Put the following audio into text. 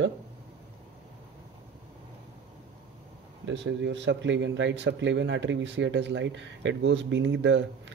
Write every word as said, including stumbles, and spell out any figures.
This is your subclavian, right subclavian artery. We see it as light. It goes beneath the